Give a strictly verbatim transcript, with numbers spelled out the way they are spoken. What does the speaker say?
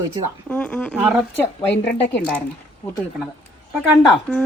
വെച്ചതാ. നിറച്ച് വൈൻ റെഡൊക്കെ ഉണ്ടായിരുന്നു പൂത്ത് നിൽക്കണത്. അപ്പൊ കണ്ടോ?